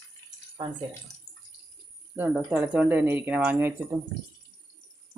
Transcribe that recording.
കാണിച്ചു തരാം. ഇതുണ്ടോ, തിളച്ചുകൊണ്ട് തന്നെ ഇരിക്കണേ വാങ്ങി വെച്ചിട്ടും.